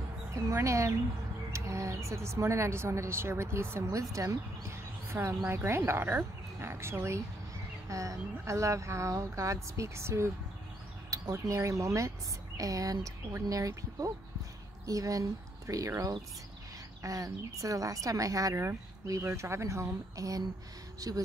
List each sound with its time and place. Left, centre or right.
0.3 s a sound: right
1.5 s speech: right
11.1 s speech: right